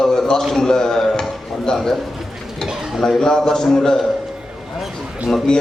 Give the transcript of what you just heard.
காஸ்டியூமில் வந்தாங்க. ஆனால் எல்லா காஸ்டியூமோட நம்ம பி.